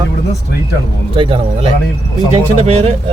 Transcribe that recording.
ഇവിടുന്ന് സ്ട്രൈറ്റ് ആണ് പോകുന്നത്. സ്ട്രൈറ്റ് ആണ് പോകുന്നത് അല്ലേ? അതാണ് ഈ ജംഗ്ഷന്റെ പേര്?